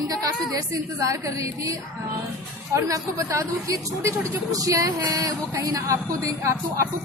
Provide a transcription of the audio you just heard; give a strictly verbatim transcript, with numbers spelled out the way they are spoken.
इनका काफ़ी देर से इंतज़ार कर रही थी और मैं आपको बता दूं कि छोटी छोटी जो खुशियां हैं वो कहीं ना आपको दे आपको आपको।